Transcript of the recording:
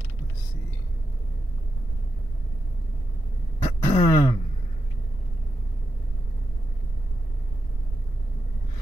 Let's see.